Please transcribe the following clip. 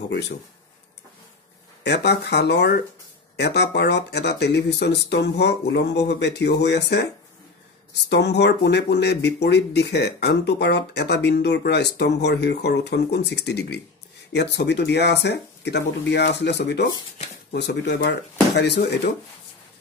কৰিছোঁ। এটা খালৰ এটা পাৰত এটা টেলিভিছন স্তম্ভ উলম্বভাৱে থিয় হৈ আছে। স্তম্ভৰ পোনে পোনে বিপৰীত দিশে আনটো পাৰত এটা বিন্দুৰ পৰা স্তম্ভৰ শীৰ্ষৰ উঠন কোণ 60 ডিগ্ৰী। ইয়াত ছবিটো দিয়া আছে, কিতাপতো দিয়া আছিলে ছবিটো। মই ছবিটো এবাৰ দেখাই দিছোঁ। এইটো।